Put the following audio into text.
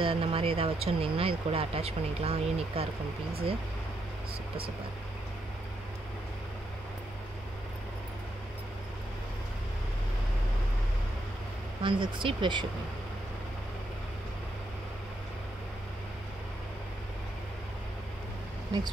அந்த மாதிரி ஏதாவது வச்சுருந்தீங்கன்னா இது கூட அட்டாச் பண்ணிக்கலாம். யூனிக்காக இருக்கும் piece. Super super. 160 plus shipping. Next.